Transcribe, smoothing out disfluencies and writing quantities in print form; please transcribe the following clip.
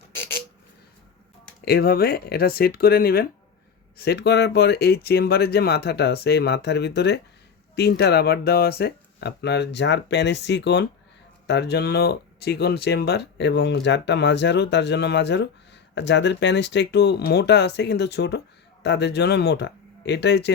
এইভাবে এটা সেট করে নেবেন। সেট করার পর এই চেম্বারের যে মাথাটা আছে, এই মাথার ভিতরে তিনটা রাবার দেওয়া আছে। আপনার যার প্যানিস চিকন তার জন্য চিকন চেম্বার, এবং যারটা মাঝারু তার জন্য মাঝারু, আর যাদের প্যানিসটা একটু মোটা আছে কিন্তু ছোট তাদের জন্য মোটা। এটাই।